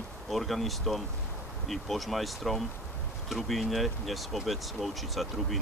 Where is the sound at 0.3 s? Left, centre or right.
Centre.